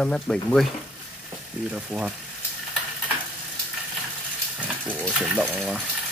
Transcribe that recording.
1m70 đi là phù hợp. Bộ chuyển động.